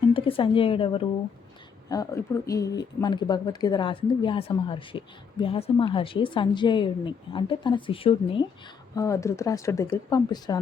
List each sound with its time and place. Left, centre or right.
0.1 s a woman's voice: centre